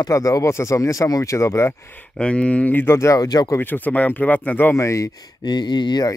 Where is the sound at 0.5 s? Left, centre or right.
Left.